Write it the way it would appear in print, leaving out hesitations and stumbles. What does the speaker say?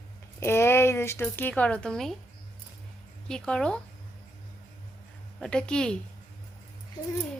এই দুষ্টু, কি করো তুমি? কি করো? ওটা কি?